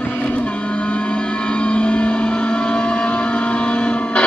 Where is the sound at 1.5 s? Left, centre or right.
Left.